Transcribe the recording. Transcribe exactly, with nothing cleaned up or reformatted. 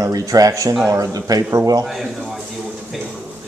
A retraction or the paper will? I have no idea what the paper will do.